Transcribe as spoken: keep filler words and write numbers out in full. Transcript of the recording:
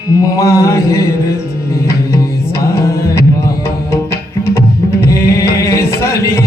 Maherchi sari नेसली.